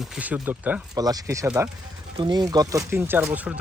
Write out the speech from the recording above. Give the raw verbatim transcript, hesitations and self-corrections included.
কৃষি উদ্যোক্তা পলাশ খিসাদা, তিনি গত তিন চার বছর।